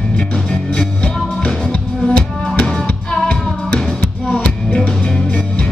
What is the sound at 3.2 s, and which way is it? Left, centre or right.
Music, centre.